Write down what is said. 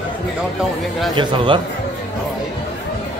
No, estamos bien, gracias. ¿Quieres saludar? No, ahí.